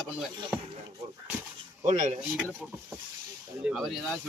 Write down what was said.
பண்ணுவேன். நீ இதுல போடு. அவர் ஏதாவது.